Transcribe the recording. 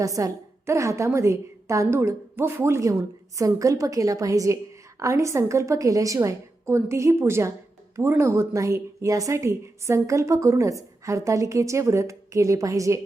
असाल तर हातामध्ये तांदूळ व फूल घेऊन संकल्प केला पाहिजे आणि संकल्प केल्याशिवाय कोणतीही पूजा पूर्ण होत नाही. यासाठी संकल्प करूनच हरतालिकेचे व्रत केले पाहिजे.